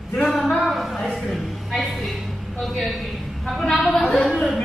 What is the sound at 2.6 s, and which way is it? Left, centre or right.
Speech, centre.